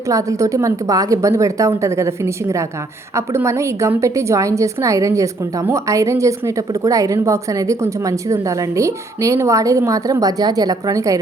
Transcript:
క్లాతులతోటి మనకి బాగా ఇబ్బంది పెడతా ఉంటుంది కదా ఫినిషింగ్ రాక. అప్పుడు మనం ఈ గమ్ పెట్టి జాయిన్ చేసుకుని ఐరన్ చేసుకుంటాము. ఐరన్ చేసుకునేటప్పుడు కూడా ఐరన్ బాక్స్ అనేది కొంచెం మంచిది ఉండాలండి. నేను వాడేది మాత్రం బజాజ్ ఎలక్ట్రానిక్ ఐరన్.